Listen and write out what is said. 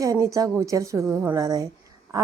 शनीचा गोचर सुरू होणार आहे.